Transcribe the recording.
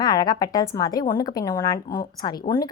அழகாக பெட்டல்ஸ் மாதிரி ஒன்றுக்கு பின்ன ஒன்றா, சாரி, ஒன்றுக்கு.